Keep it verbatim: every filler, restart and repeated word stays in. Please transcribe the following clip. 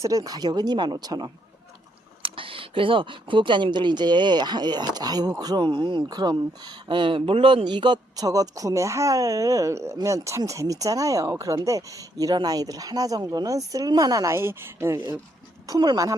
가격은 이만 오천 원. 그래서 구독자님들 이제 아유 그럼 그럼 에, 물론 이것저것 구매하면 참 재밌잖아요. 그런데 이런 아이들 하나 정도는 쓸만한 아이, 에, 품을만.